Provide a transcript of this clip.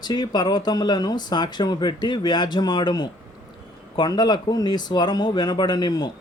పర్వతములను సాక్ష్యము పెట్టి వ్యాజ్యమాడుము, కొండలకు నీ స్వరము వినబడనిమ్ము.